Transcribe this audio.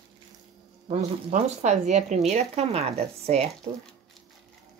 Vamos fazer a primeira camada, certo?